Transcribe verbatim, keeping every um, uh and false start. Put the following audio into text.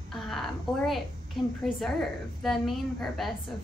Um, or it can preserve. The main purpose of